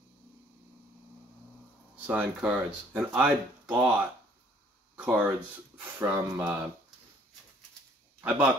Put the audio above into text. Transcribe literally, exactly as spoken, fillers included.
Signed cards. And I bought cards from, uh, I bought